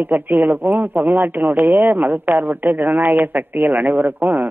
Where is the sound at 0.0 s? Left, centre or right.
Right.